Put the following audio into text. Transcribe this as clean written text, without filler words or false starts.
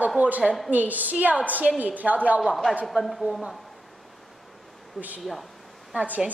的过程，你需要千里迢迢往外去奔波吗？不需要。那钱。